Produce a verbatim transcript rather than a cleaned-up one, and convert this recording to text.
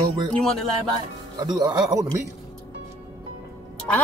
You want the last bite? I do. I, I want the meat.